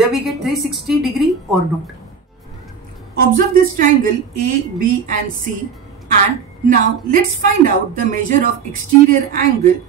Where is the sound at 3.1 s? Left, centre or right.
Right.